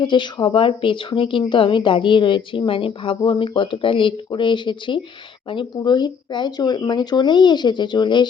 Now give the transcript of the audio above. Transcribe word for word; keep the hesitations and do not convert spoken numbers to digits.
যে সবার পেছনে কিন্তু আমি দাঁড়িয়ে রয়েছি, মানে ভাবো আমি কতটা লেট করে এসেছি। মানে পুরোহিত প্রায় মানে চলেই এসেছে, চলে।